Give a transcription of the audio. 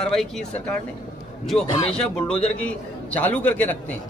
कार्रवाई की सरकार ने, जो हमेशा बुलडोजर की चालू करके रखते हैं।